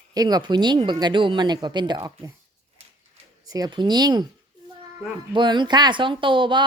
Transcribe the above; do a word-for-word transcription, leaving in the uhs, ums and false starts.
เอ็งว่าผู้หญิงเบิ่งกระดูมมันนี่ก็เป็นดอกอยู่ เสือผู้หญิง บ่มันค่าสองโตบ่